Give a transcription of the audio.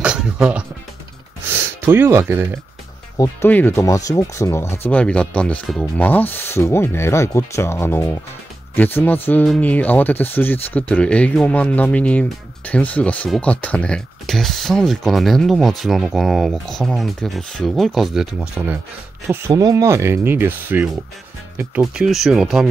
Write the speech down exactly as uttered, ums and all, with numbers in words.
回は。というわけで、ホットウィールとマッチボックスの発売日だったんですけど、まあすごいね。えらいこっちゃ。あの、月末に慌てて数字作ってる営業マン並みに点数がすごかったね。決算月かな、年度末なのかな、わからんけど、すごい数出てましたね。と、その前にですよ。えっと、九州の民。